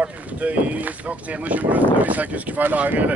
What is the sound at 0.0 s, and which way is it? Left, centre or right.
Speech, right.